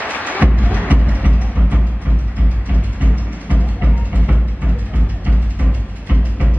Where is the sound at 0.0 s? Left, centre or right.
Left.